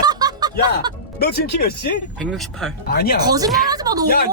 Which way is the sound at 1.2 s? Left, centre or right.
Left.